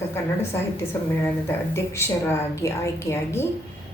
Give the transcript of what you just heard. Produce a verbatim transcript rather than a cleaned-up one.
ಕನ್ನಡ ಸಾಹಿತ್ಯ ಸಮ್ಮೇಳನದ ಅಧ್ಯಕ್ಷರಾಗಿ ಆಯ್ಕೆಯಾಗಿ.